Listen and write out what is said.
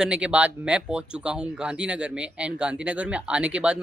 करने के बाद मैं पहुंच चुका हूं गांधीनगर में। एंड गांधीनगर में आने के बाद।